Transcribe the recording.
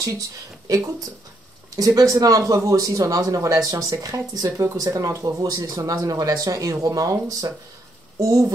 Écoute, il se peut que certains d'entre vous aussi sont dans une relation secrète. Il se peut que certains d'entre vous aussi sont dans une relation, une romance, où